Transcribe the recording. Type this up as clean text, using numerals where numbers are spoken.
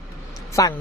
ฝั่ง